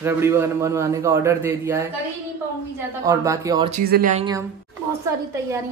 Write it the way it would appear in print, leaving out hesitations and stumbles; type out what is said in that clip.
रबड़ी वगैरह बनवाने का ऑर्डर दे दिया है। कर ही नहीं पाऊंगी ज्यादा और बाकी और चीज़ें ले आएंगे हम। बहुत सारी तैयारी।